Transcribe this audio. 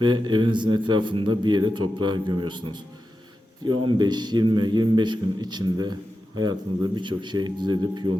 Ve evinizin etrafında bir yere toprağa gömüyorsunuz. 15, 20, 25 gün içinde hayatınızda birçok şey düzelip yoluna.